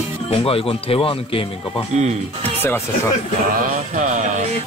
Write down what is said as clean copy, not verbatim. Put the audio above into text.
뭔가 이건 대화하는 게임인가 봐. 세가 새턴. 아하.